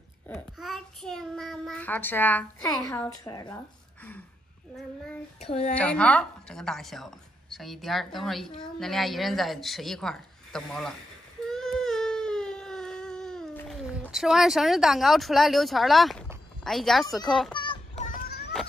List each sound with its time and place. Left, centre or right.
0.3 s child singing: centre
2.9 s speech: centre
5.4 s a sound: left
5.8 s a woman's voice: centre
11.4 s baby cry: centre
16.6 s a woman's voice: centre
17.5 s child singing: centre
18.5 s a sound: centre